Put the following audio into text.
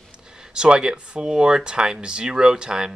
So I get 4 times 0 times